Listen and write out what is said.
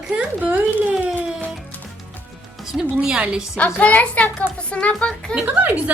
Bakın böyle. Şimdi bunu yerleştireceğim. Arkadaşlar, kapısına bakın. Ne kadar güzel.